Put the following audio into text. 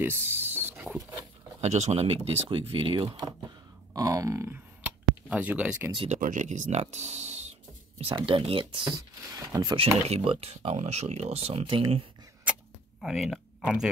I just want to make this quick video. As you guys can see, the project is not done yet, unfortunately, but I want to show you all something. I mean, I'm very